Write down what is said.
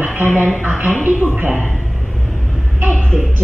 Kanan akan dibuka. Exit.